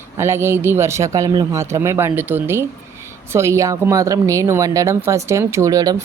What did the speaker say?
అలాగే ఇది వర్షాకాలంలో మాత్రమే పండుతుంది. సో ఈ ఆకు మాత్రం నేను వండడం ఫస్ట్ టైం, చూడడం.